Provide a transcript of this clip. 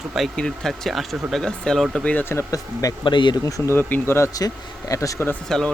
পাইকারি থাকছে 800 টাকা। স্যালোয়ারটা পেয়ে যাচ্ছেন আপনার ব্যাকপারে এরকম সুন্দরভাবে প্রিন্ট করা আছে, অ্যাটাচ করা আছে। স্যালোয়ার।